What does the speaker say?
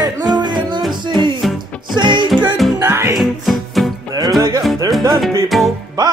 Louie and Lucy, say good night. There they go. They're done, people. Bye.